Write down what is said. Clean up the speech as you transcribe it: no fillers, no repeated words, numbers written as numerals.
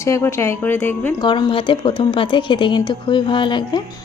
একবার ট্রাই করে দেখবেন। গরম ভাতে প্রথম পাতে খেতে কিন্তু খুবই ভালো লাগবে।